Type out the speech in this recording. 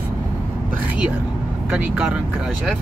begeer, kan jy kar in kry. As jy